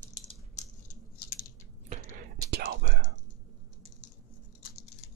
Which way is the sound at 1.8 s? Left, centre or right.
Right.